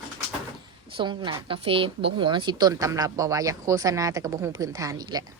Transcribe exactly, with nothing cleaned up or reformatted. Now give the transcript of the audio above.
ทรงหน้ากาแฟบ่ฮู้ว่ามันสิต้นตำรับบ่ว่าอยากโฆษณาแต่ก็บ่ฮู้พื้นฐานอีกแหละ